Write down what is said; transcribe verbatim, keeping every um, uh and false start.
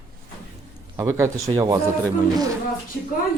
А ви кажете, що я вас Зараз затримую. конвой вас чекає.